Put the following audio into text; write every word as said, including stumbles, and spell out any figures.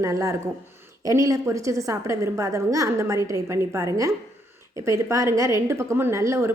நல்லாயிருக்கும். எண்ணெயில் பொரிச்சது சாப்பிட விரும்பாதவங்க அந்த மாதிரி ட்ரை பண்ணி பாருங்கள். இப்போ இது பாருங்கள், ரெண்டு பக்கமும் நல்ல ஒரு